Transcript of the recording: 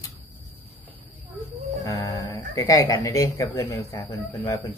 ໃກ້ໆກັນນີ້ເດ້ ກັບເຮືອນແມ່ອຸດສາ ເພິ່ນວ່າເພິ່ນ